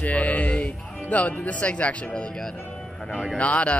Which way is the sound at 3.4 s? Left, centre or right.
Left.